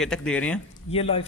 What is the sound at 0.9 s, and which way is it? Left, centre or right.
Speech, centre.